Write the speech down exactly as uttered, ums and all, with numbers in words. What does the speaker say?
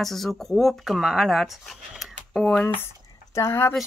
Also so grob gemalert. Und da habe ich